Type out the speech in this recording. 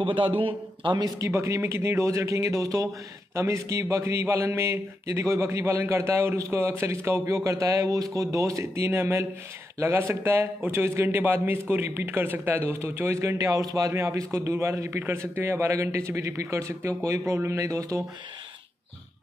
बता दूं हम इसकी बकरी में कितनी डोज रखेंगे दोस्तों। हम इसकी बकरी पालन में यदि कोई बकरी पालन करता है और उसको अक्सर इसका उपयोग करता है, वो उसको 2 से 3 ml लगा सकता है और 24 घंटे बाद में इसको रिपीट कर सकता है दोस्तों। 24 घंटे आवर्स बाद में आप इसको दोबारा रिपीट कर सकते हो या 12 घंटे से भी रिपीट कर सकते हो, कोई प्रॉब्लम नहीं दोस्तों।